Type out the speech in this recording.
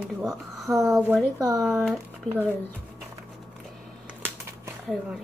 Do a haul what I got because I want.